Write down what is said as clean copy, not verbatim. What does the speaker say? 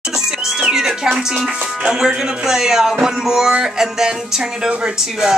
The Six Defeated County, and we're gonna play one more and then turn it over to